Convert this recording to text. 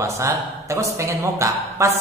Puasa terus pengen moka pas.